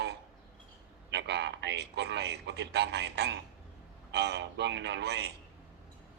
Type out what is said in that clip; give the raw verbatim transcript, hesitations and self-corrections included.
แล้วก็ให้กดไลค์กดติดตามให้ทั้ง เอ่อเบื้องเนื้อรวย